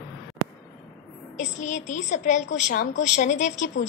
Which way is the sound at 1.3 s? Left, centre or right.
Left.